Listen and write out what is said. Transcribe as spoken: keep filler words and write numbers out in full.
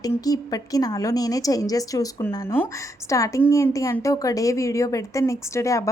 స్టార్టింగ్కి ఇప్పటికీ నాలో నేనే చేంజెస్ చూసుకున్నాను. స్టార్టింగ్ ఏంటి అంటే ఒక డే వీడియో పెడితే నెక్స్ట్ డే.